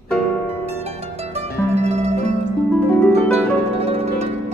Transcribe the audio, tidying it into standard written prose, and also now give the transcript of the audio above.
(no speech)